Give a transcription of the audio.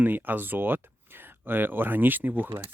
Азот, органічний вуглець.